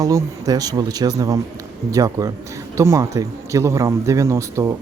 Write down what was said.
Теж величезне вам дякую. Томати кілограм 90.